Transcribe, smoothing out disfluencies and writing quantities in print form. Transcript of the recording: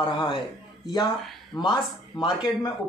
रहा है या मास्क मार्केट में।